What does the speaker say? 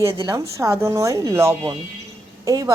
দিয়ে দিলাম স্বাদ অনুযায়ী লবণ। এইবার।